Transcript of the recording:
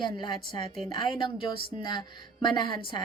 Yan lahat sa atin. Ayaw ng Diyos na manahan sa